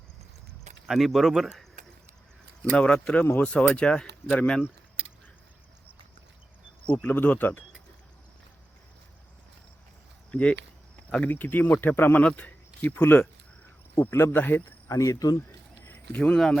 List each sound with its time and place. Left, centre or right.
0.9 s speech: centre
2.7 s speech: centre
3.2 s speech: left
3.4 s speech: centre
6.9 s speech: left
10.3 s speech: left
14.8 s speech: left
16.1 s speech: left